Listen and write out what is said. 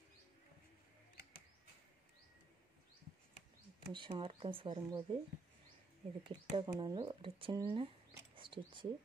இப்போ ஷார்ப்னஸ் வரும்போது இது கிட்ட கொண்டு வந்து ஒரு சின்ன ஸ்டிச்சு.